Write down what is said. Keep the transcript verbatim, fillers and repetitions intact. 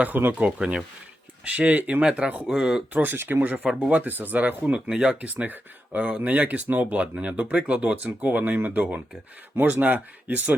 Рахунок коконів. Ще і мед рах- е, трошечки може фарбуватися за рахунок неякісних, е, неякісного обладнання, до прикладу, оцинкованої медогонки. Можна із.